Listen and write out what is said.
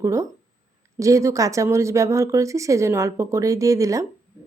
গুঁড়ো। যেহেতু কাঁচামরিচ ব্যবহার করেছি সেজন্য অল্প করেই দিয়ে দিলাম।